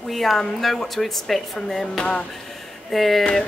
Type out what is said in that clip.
We know what to expect from them. They're